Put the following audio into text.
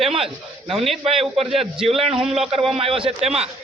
તેમજ નવનીતભાઈ ઉપર જે જીવલેણ હુમલો કરવામાં આવ્યો છે તેમાં.